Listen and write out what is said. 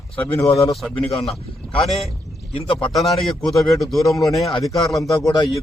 సభ్యుని హోదాలో సభ్యునిగా ఉన్నా. కానీ ఇంత పట్టణానికి కూతవేటు దూరంలోనే అధికారులంతా కూడా ఈ